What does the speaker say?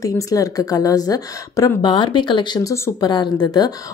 தீம்ஸில் இருக்க கலர்ஸு. அப்புறம் பார்பி கலெக்ஷன்ஸும் சூப்பராக இருந்தது.